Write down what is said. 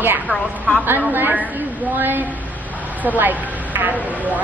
Yeah. Curls pop a little more. Unless you want to like add warmth.